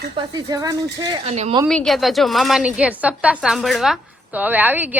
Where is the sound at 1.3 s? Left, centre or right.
Right.